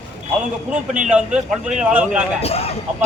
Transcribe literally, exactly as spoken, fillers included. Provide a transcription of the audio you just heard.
அவங்க குழு பணியில் வந்து பல்துறையில் வேலை வைக்கிறாங்க. அப்போ.